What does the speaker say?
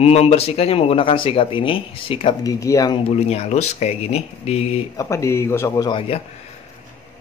Membersihkannya menggunakan sikat ini, sikat gigi yang bulunya halus kayak gini, digosok-gosok aja.